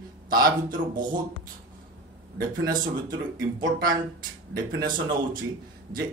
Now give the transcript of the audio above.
ତା ଭିତରୁ ବହୁତ ଡେଫିନେସନ ଭିତରୁ ଇମ୍ପୋର୍ଟାଣ୍ଟ ଡେଫିନେସନ ହେଉଛି ଯେ।